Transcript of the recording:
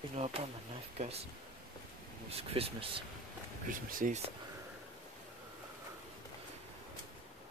You know, I brought my knife, guys. It was Christmas Eve.